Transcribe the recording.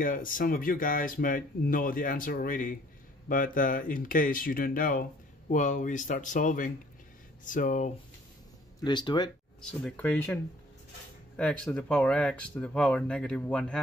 Some of you guys might know the answer already, but in case you don't know, well, we start solving. So let's do it. So the equation, x to the power x to the power negative 1/2.